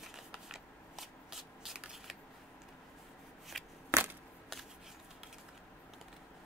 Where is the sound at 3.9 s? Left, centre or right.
Right.